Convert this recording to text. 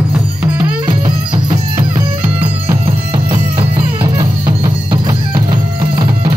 (no speech)